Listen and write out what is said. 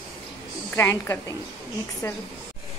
Grind कर देंगे mixer.